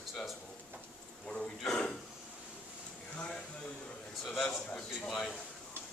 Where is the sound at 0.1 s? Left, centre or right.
Centre.